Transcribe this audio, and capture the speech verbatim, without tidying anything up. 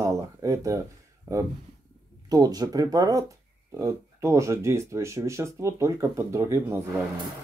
Это э, тот же препарат, э, тоже действующее вещество, только под другим названием.